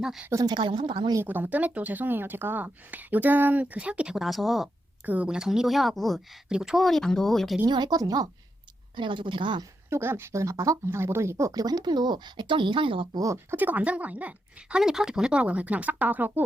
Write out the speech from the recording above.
요즘 제가 영상도 안 올리고 너무 뜸했죠. 죄송해요. 제가 요즘 그 새학기 되고 나서 그 뭐냐 정리도 해야 하고 그리고 초월이 방도 이렇게 리뉴얼 했거든요. 그래가지고 제가 조금 요즘 바빠서 영상을 못 올리고 그리고 핸드폰도 액정이 이상해져갖고 터치가 안 되는 건 아닌데 화면이 파랗게 변했더라고요. 그냥 싹 다. 그래갖고.